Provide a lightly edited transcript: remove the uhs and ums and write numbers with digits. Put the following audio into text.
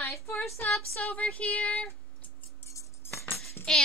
My forceps over here.